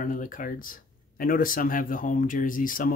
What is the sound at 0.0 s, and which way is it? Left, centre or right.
Speech, left.